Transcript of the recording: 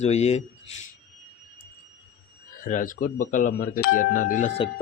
જોઈએ રાજકોટ બકાલા માર્કેટ યાર્ડના લીલા.